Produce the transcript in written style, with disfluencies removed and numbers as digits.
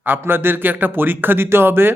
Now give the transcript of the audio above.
আপনাদেরকে একটা পরীক্ষা দিতে হবে।